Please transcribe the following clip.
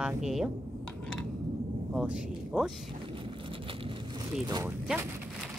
あげよ。ゴシゴシ。シロちゃん。